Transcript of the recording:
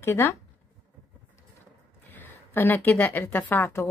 كده. فأنا كده ارتفعت.